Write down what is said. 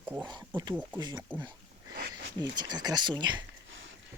Оту козюку. Дивіться, яка красуня.